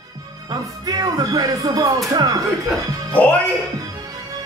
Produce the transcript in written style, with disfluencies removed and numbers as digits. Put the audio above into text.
I'm still the greatest of all time. Boy!